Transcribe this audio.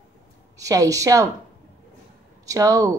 शैशव, चौ।